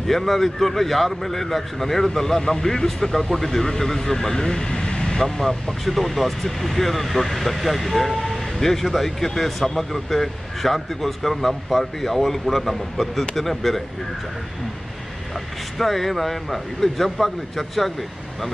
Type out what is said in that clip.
ಏನಾದ್ರು ಇತ್ತು ಅಂದರೆ ಯಾರ ಮೇಲೆ ಏನು ಆಕ್ಷನ್? ನಾನು ಹೇಳಿದ್ನಲ್ಲ, ನಮ್ಮ ಲೀಡರ್ಸ್ನ ಕಳ್ಕೊಂಡಿದ್ದೀವಿ ಟೆರರಿಸಮಲ್ಲಿ. ನಮ್ಮ ಪಕ್ಷದ ಒಂದು ಅಸ್ತಿತ್ವಕ್ಕೆ ಅದು ದೊಡ್ಡ ಧಕ್ಕೆ ಆಗಿದೆ. ದೇಶದ ಐಕ್ಯತೆ, ಸಮಗ್ರತೆ, ಶಾಂತಿಗೋಸ್ಕರ ನಮ್ಮ ಪಾರ್ಟಿ ಯಾವಾಗಲೂ ಕೂಡ ನಮ್ಮ ಬದ್ಧತೆನೇ ಬೇರೆ. ಈ ವಿಚಾರ ತಕ್ಷಣ ಏನ ಇಲ್ಲಿ ಜಂಪ್ ಆಗಲಿ, ಚರ್ಚೆ ಆಗಲಿ. ನಾನು.